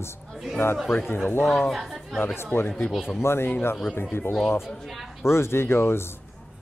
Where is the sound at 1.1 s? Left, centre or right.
Left.